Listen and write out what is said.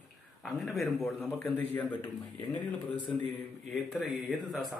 അങ്ങനെ വരുമ്പോൾ നമുക്ക് എന്ത് ചെയ്യാൻ പറ്റും? എങ്ങനെയുള്ള പ്രതിസന്ധിയും ഏത്